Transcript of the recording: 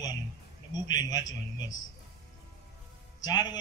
અને બુક લઈને વાંચવાનું, બસ. 4.